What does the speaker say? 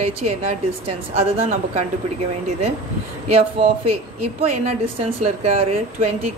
கழிச்சு என்ன டிஸ்டன்ஸ், அதை தான் நம்ம கண்டுபிடிக்க வேண்டியது. எஃப் ஆஃப் ஏ இப்போ என்ன டிஸ்டன்ஸில் இருக்காரு? 20.